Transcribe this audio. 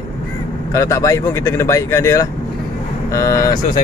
Kalau tak baik pun kita kena baikkan dia lah. So saya